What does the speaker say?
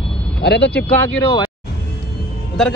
अरे तो चिपका क्यों रहे हो भाई? उधर।